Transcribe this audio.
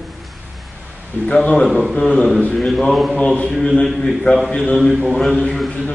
И казвам, бе, докторе, да не си ми дал фалшиви някакви капки да ми повредиш очите.